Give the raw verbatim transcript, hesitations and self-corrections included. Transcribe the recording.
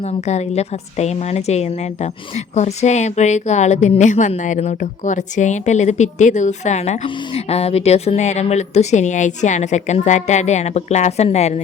നമുക്കറിയില്ല, ഫസ്റ്റ് ടൈമാണ് ചെയ്യുന്നത് കേട്ടോ. കുറച്ച് കഴിഞ്ഞപ്പോഴേക്കും ആൾ പിന്നെയും വന്നായിരുന്നു കേട്ടോ. കുറച്ച് കഴിഞ്ഞപ്പോൾ ഇത് പിറ്റേ ദിവസമാണ്. പിറ്റേ ദിവസം നേരം വെളുത്തു, ശനിയാഴ്ചയാണ്, സെക്കൻഡ് സാറ്റർഡേ ആണ്. അപ്പോൾ ക്ലാസ് ഉണ്ടായിരുന്നില്ല.